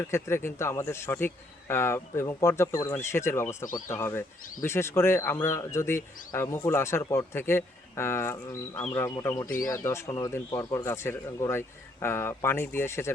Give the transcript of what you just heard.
ক্ষেত্রে কিন্তু আমাদের সঠিক এবং পর্যাপ্ত পরিমাণে সেচের ব্যবস্থা করতে হবে। বিশেষ করে আমরা যদি মুকুল আসার পর থেকে আমরা মোটামুটি 10-15 দিন পর পর গাছের গোড়ায় পানি দিয়ে সেচের।